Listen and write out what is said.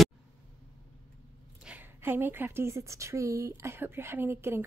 Hi, my crafties, it's Tree. I hope you're having a good and